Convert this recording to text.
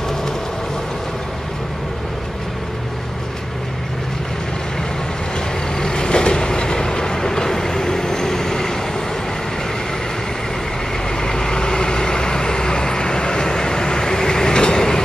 (no speech)